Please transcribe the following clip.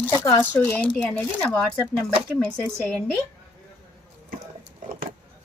ఎంత కాస్ట్ ఏంటి అనేది నా వాట్సాప్ నెంబర్కి మెసేజ్ చేయండి.